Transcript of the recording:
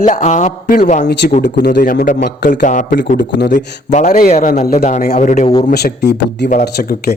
നല്ല ആപ്പിൾ വാങ്ങിച്ചു കൊടുക്കുന്നത്, നമ്മുടെ മക്കൾക്ക് ആപ്പിൾ കൊടുക്കുന്നത് വളരെയേറെ നല്ലതാണ് അവരുടെ ഓർമ്മശക്തി, ബുദ്ധി വളർച്ചയ്ക്കൊക്കെ.